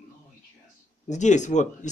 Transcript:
Здесь вот.